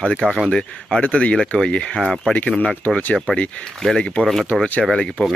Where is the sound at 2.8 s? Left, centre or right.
Left.